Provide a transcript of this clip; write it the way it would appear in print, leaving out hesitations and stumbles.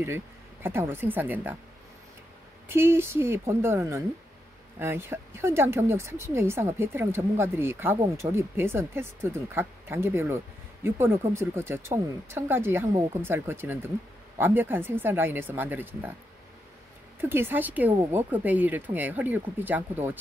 바탕으로 생산된다. TC 본더는 현장 경력 30년 이상의 베테랑 전문가들이 가공, 조립, 배선, 테스트 등 각 단계별로 6번의 검수를 거쳐 총 1000가지 항목의 검사를 거치는 등 완벽한 생산 라인에서 만들어진다. 특히 40개의 work bay를 통해 허리를 굽히지 않고도